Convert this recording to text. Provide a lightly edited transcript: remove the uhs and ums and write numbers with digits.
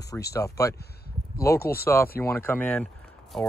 Free stuff. But local stuff, you want to come in or